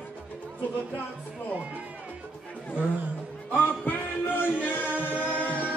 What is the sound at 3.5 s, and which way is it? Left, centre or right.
Music, left.